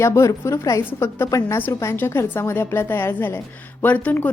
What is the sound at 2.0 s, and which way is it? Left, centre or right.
A woman's voice, left.